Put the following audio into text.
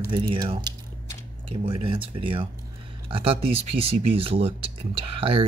Video, Gameboy Advance video, I thought these PCBs looked entirely